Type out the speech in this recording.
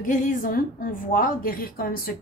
Guérison, on voit, guérir quand même ce